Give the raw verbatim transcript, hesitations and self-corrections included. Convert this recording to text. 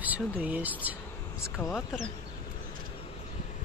Всюду есть эскалаторы.